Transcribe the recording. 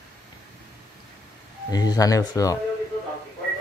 17364哦。